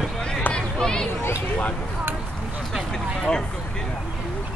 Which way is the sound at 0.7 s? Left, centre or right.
Centre.